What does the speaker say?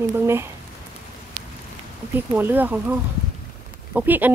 นี่เบิ่งแหน่ บักพริกหัวเรือของเฮา บักพริกอัน